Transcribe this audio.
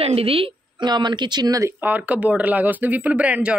అండి ఇది మనకి చిన్నది ఆర్కా బోర్డర్ లాగా వస్తుంది. విపుల్ బ్రాండ్.